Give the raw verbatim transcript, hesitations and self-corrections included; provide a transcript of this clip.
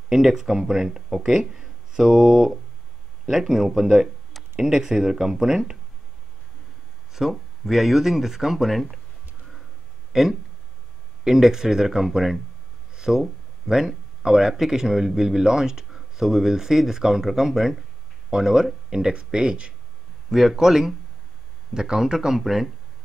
Index component. Okay, so let me open the index razor component. So we are using this component in index razor component. So when our application will, will be launched, so we will see this counter component on our index page. We are calling the counter component.